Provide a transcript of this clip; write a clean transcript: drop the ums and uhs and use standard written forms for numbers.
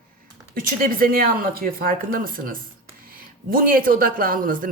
Üçü de bize ne anlatıyor farkında mısınız? Bu niyete odaklandınız değil mi?